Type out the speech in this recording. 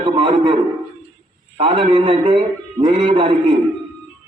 మారు పేరు. కారణం ఏంటంటే నేనే దానికి.